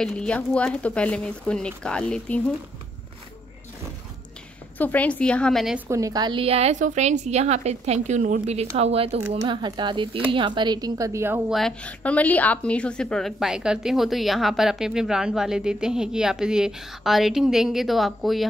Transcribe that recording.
लिया हुआ है, तो पहले मैं इसको निकाल लेती हूँ। सो फ्रेंड्स, यहाँ मैंने इसको निकाल लिया है। सो फ्रेंड्स, यहाँ पे thank you note भी लिखा हुआ है, तो वो मैं हटा देती हूँ। यहाँ पर रेटिंग का दिया हुआ है। नॉर्मली आप मीशो से प्रोडक्ट बाय करते हो तो यहाँ पर अपने अपने ब्रांड वाले देते हैं कि आप ये रेटिंग देंगे तो आपको।